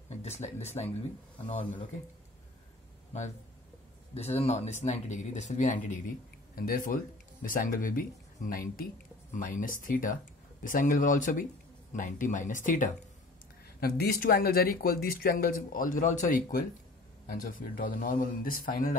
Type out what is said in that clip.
Like this line will be a normal. Okay, now this is 90 degree, this will be 90 degree, and therefore this angle will be 90 minus theta. This angle will also be 90 minus theta. Now if these two angles are equal, these two angles will also equal, and so if you draw the normal in this final